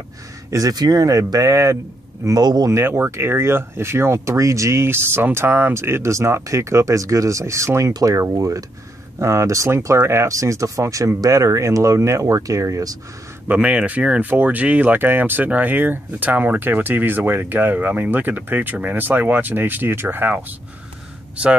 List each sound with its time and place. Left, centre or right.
0.5 s speech: right
2.2 s speech: right
2.7 s speech: right
9.2 s speech: right
13.5 s speech: centre